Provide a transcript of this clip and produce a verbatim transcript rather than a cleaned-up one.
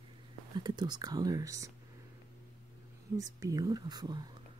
Look at those colors. He's beautiful.